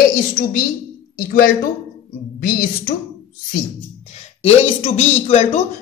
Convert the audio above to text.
A is to B equal to B is to C, A is to B equal to।